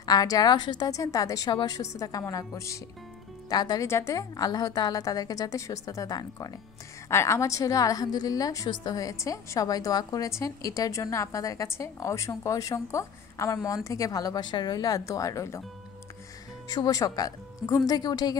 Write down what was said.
আর যারা অসুস্থ আছেন তাদের সবার সুস্থতা কামনা করছি, তাড়াতাড়ি যাতে আল্লাহ তাআলা তাদেরকে যাতে সুস্থতা দান করে। আর আমার ছেলে আলহামদুলিল্লাহ সুস্থ হয়েছে, সবাই দোয়া করেছেন, এটার জন্য আপনাদের কাছে অসংখ্য অসংখ্য আমার মন থেকে ভালোবাসা রইল আর দোয়া রইল। শুভ সকাল। ঘুম থেকে উঠেই।